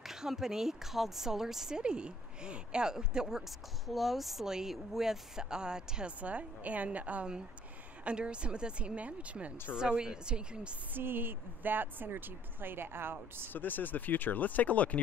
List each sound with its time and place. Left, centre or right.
0.0 s speech: centre
6.2 s speech: right
9.8 s speech: centre
10.9 s speech: right
13.5 s speech: left